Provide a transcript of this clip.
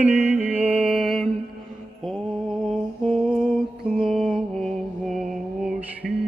Отложим.